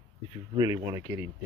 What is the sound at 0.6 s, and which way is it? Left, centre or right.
Speech, centre.